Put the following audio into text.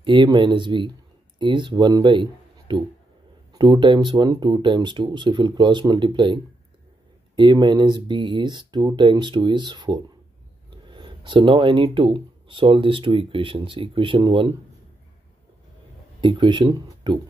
A minus B is 1 by 2. 2 times 1, 2 times 2. So if you'll cross multiply, A minus B is 2 times 2 is 4. So now I need to solve these two equations, equation 1, equation 2.